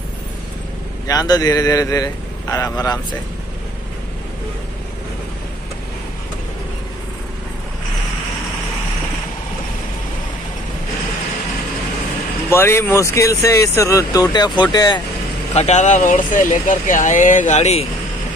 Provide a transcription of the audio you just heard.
जान दो धीरे धीरे धीरे, आराम आराम से। बड़ी मुश्किल से इस टूटे फूटे खटारा रोड से लेकर के आए हैं गाड़ी।